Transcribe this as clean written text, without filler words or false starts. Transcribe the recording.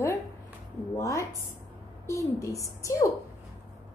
What's in this tube?